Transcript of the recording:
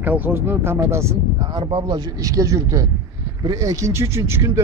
Колхозну тамадасын арба бла ишге джюрюте. Бир экинчи, ючюнчю кюнде